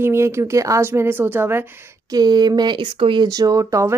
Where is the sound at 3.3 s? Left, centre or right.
Right.